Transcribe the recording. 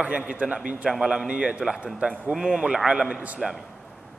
Yang kita nak bincang malam ini iaitulah tentang humumul alamil islami.